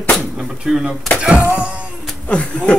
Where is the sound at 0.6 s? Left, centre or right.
Centre.